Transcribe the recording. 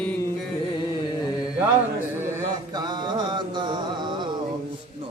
ইয়া রাসূলুল্লাহ। দেখা দাও।